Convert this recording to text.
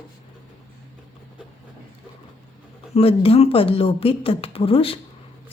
मध्यम पदलोपी तत्पुरुष.